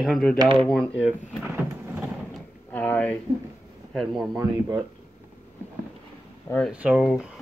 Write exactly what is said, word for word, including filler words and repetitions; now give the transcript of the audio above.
hundred dollar one if I had more money, but alright, so.